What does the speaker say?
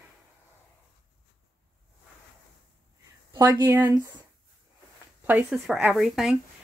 Plug-ins, places for everything.